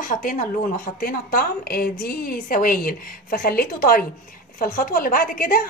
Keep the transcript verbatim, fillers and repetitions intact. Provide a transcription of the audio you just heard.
حطينا اللون وحطينا الطعم، دي سوائل فخليته طري. فالخطوه اللي بعد كده.